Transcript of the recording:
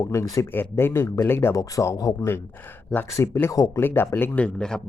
1 11 ได้ 1 เป็นเลขดับบวก2 6 1 หลัก 10 เป็นเลข 6 เลขดับเป็นเลข 1 นะครับ